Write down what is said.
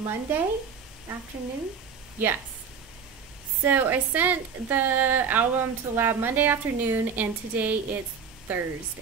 Monday afternoon? Yes. So I sent the album to the lab Monday afternoon, and today it's Thursday.